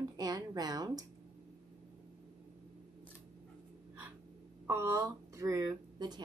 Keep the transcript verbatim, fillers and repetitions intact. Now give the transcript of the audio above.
And round all through the